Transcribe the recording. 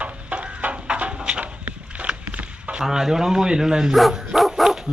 ആദ്യം ഇവിടെ മൊയിലുണ്ടായിരുന്നു.